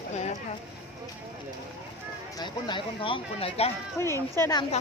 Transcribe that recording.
นะคะ ไหนคนไหนคนท้องคนไหนจ๊ะ ผู้หญิงเสื้อดำค่ะ